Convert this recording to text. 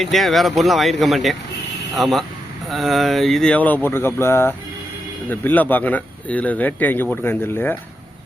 வாங்கிட்டேன், வேறு பொருள்லாம் வாங்கியிருக்க மாட்டேன். ஆமாம், இது எவ்வளோ போட்டிருக்காப்புல? இந்த பில்லை பார்க்கணும். இதில் ரேட்டு எங்கே போட்டிருக்காங்க தெரியல.